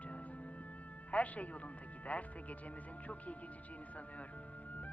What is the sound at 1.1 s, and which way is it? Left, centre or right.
Speech, left.